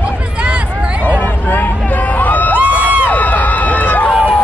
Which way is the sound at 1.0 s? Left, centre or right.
Left.